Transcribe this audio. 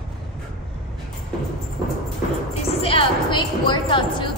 This is a quick workout too.